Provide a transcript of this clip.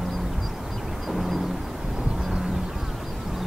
(no speech)